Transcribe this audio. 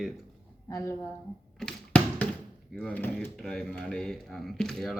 ಅಲ್ವಾ? ಇವಾಗ ನೀವು ಟ್ರೈ ಮಾಡಿ ಅಂತ ಹೇಳ.